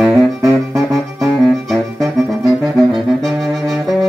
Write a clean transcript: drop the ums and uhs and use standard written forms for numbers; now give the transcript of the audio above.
(no speech)